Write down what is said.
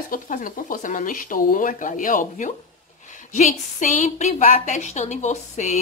Que eu tô fazendo com força, mas não estou, é claro e é óbvio. Gente, sempre vá testando em você.